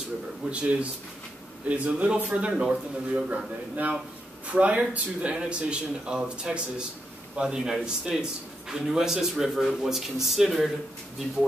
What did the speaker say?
River, which is a little further north than the Rio Grande. Now, prior to the annexation of Texas by the United States, the Nueces River was considered the border.